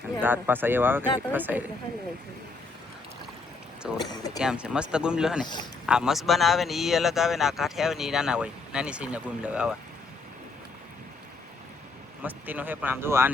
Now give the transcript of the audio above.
દાંત પાછા એવા આવે કે ફસાઈ રહે. તો કેમ છે, મસ્ત ગુમલો છે ને. આ મસબાના આવે ને એ અલગ આવે ને આ કાઠી આવે ને એ નાના હોય, નાની સાઈઝના ગુમલા આવે આવા. મસ્તીનો છે, પણ આમ જો આને.